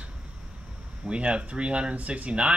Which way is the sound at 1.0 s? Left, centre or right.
Right.